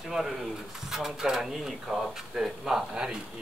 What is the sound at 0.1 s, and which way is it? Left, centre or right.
Speech, centre.